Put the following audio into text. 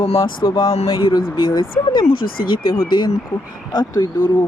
Двома словами і розбіглися. Вони можуть сидіти годинку, а то й другу.